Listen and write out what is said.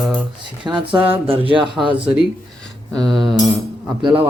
शिक्षणाचा दर्जा हा जरी आपल्याला.